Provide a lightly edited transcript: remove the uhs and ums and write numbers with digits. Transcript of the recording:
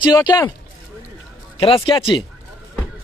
Akam? Kraskachi.